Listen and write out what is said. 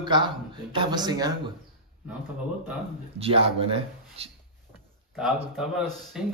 Carro. Tava sem água? Não, tava lotado. De água, né? Tava sem.